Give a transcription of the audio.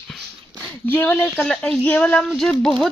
ये वाले कलर, ये वाला मुझे बहुत।